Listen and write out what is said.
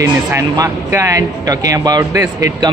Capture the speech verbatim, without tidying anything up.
Nissan Micra. And talking about this, it comes